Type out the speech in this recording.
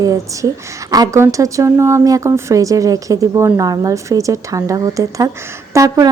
দিয়েছি। 1 ঘন্টার জন্য আমি এখন ফ্রিজে রেখে দিব, নর্মাল ফ্রিজে ঠান্ডা হতে থাক। তারপর।